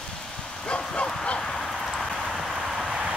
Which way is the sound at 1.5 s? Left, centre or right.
Centre.